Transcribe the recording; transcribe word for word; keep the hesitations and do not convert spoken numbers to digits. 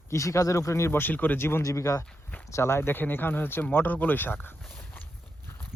কৃষিকাজের উপরে নির্ভরশীল করে জীবন জীবিকা চালায়। দেখেন, এখানে হচ্ছে মটর কলই শাক।